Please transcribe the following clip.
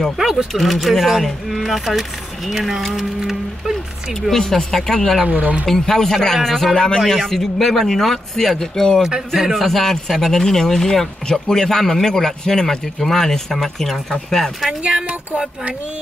Però questo non ha preso una salsina, un po' insipido. Questo ha staccato da lavoro in pausa pranzo, se voleva mangiare sti due bei paninozzi, ha detto senza salsa, patatine così. C'ho pure fame, a me colazione mi ha detto male stamattina un caffè. Andiamo col panino.